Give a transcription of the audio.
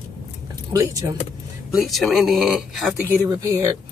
Bleach them. Bleach them and then have to get it repaired.